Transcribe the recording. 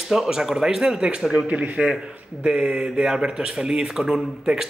¿Os acordáis del texto que utilicé de Alberto es feliz con un texto?